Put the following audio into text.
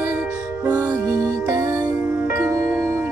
我已等。